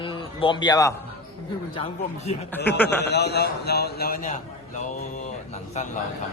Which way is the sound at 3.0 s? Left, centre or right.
Left.